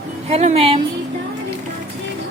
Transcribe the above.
Hello ma'am.